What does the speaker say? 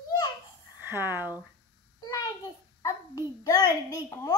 Yes. How? Like this up the darn big.